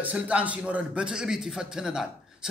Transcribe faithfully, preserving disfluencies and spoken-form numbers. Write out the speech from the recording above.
ስልጣን ሲኖረን በትዕቢት ይፈትነናል።